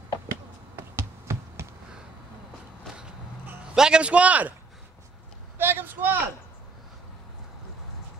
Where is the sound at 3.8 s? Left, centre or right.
Centre.